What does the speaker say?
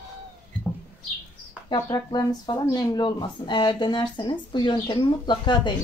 Yapraklarınız falan nemli olmasın. Eğer denerseniz bu yöntemi mutlaka deneyin.